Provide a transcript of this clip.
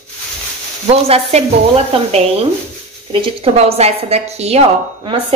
Vou usar cebola também. Acredito que eu vou usar essa daqui, ó. Uma